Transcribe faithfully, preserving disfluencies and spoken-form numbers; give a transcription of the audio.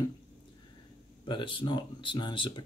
But it's not. It's known as a